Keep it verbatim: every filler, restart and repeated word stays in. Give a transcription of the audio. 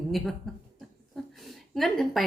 อยู่ เงินกันไป